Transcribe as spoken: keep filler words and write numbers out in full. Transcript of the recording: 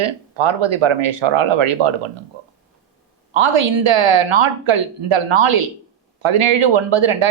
பார்வதி பரமேஸ்வரால் வழிபாடு பண்ணுங்கோ. ஆக இந்த நாட்கள், இந்த நாளில் பதினேழு ஒன்பது ரெண்டாயிரத்தி.